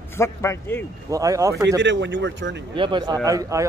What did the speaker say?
Fuck my dude. Well, I offered. He did it when you were turning. Yeah, but I